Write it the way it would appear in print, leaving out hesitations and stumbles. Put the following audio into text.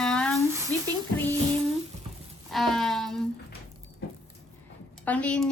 Ng whipping cream, panglinis.